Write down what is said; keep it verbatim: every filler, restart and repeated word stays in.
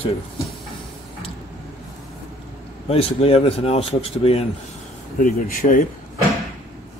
Basically everything else looks to be in pretty good shape.